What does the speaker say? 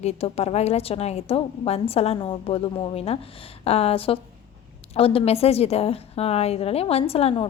ಇತ್ತು, ಪರವಾಗಿಲ್ಲ, ಚೆನ್ನಾಗಿತ್ತು. ಒಂದು ಸಲ ನೋಡ್ಬೋದು ಮೂವಿನ. ಸೊ ಒಂದು ಮೆಸೇಜ್ ಇದೆ ಇದರಲ್ಲಿ, ಒಂದು ಸಲ ನೋಡಿ.